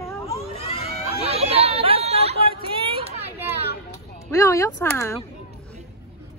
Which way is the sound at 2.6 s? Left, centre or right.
Centre.